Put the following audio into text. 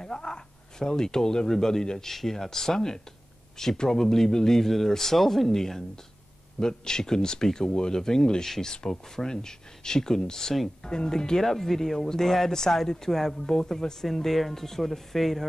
Feldy told everybody that she had sung it. She probably believed it herself in the end. But she couldn't speak a word of English. She spoke French. She couldn't sing. In the Get Up video, they had decided to have both of us in there and to sort of fade her.